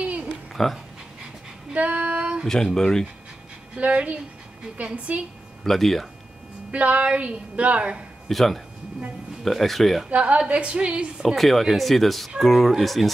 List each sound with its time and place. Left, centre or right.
0.5 s a sound: centre
1.7 s female singing: right
2.4 s speech: centre
3.7 s a woman's voice: right
5.6 s speech: centre
6.7 s a woman's voice: right
8.3 s speech: centre
10.0 s a woman's voice: right
11.3 s speech: centre